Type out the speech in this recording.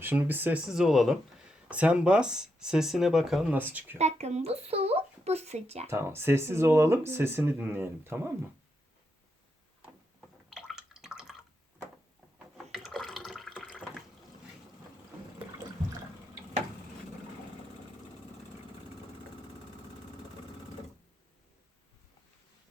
Şimdi bir sessiz olalım. Sen bas, sesine bakalım nasıl çıkıyor. Bakın bu soğuk, bu sıcak. Tamam. Sessiz olalım, sesini dinleyelim, tamam mı?